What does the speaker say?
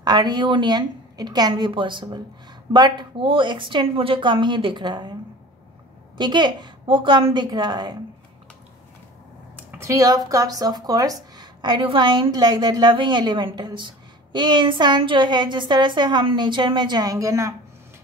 A reunion, it can be possible, but वो extent मुझे कम ही दिख रहा है, ठीक है, वो कम दिख रहा है। Three of Cups, of course I do find like that loving elementals. ये इंसान जो है, जिस तरह से हम नेचर में जाएंगे ना।